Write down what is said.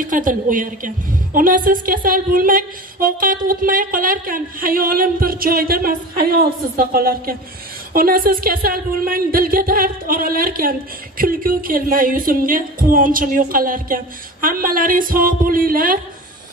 Dil o'yarkan. Onasiz kasal bo'lmang, ovqat o'tmay qolarkan. Xayolim bir joyda emas, xayol sizda qolarkan. Onasiz kasal bo'lmang, dilga dard oralarkan. Kulgu kelmay yuzimga, quvonchim yo'qolarkan. Hammalaring sog' bo'linglar.